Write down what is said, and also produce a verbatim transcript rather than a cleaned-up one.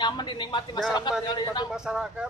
Nyaman dinikmati masyarakat. Nyaman dinikmati masyarakat.